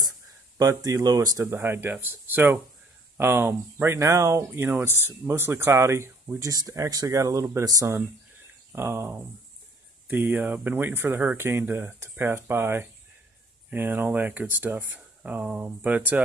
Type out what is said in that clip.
But the lowest of the HiDefs. So right now, you know, it's mostly cloudy. We just actually got a little bit of sun. Been waiting for the hurricane to pass by and all that good stuff. But